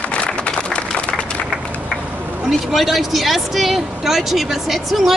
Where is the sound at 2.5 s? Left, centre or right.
Centre.